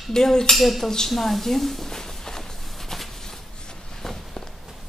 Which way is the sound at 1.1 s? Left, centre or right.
Centre.